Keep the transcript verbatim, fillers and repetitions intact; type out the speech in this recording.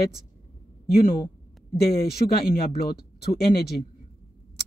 You know, the sugar in your blood to energy.